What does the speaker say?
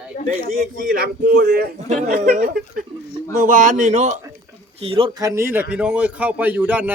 ได้ที่ขี่หลังปูเลย เมื่อวานนี่เนาะ ขี่รถคันนี้แหละพี่น้องเอ้ย เข้าไปอยู่ด้านใน